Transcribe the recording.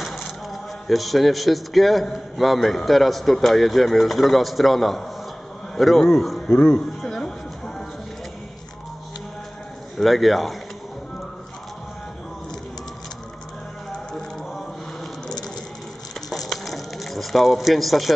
Jeszcze nie wszystkie? Mamy. Teraz tutaj jedziemy, już druga strona. Ruch. Ruch, ruch. Legia. Zostało 5 saszetek.